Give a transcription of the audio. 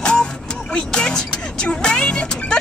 Hope we get to raid the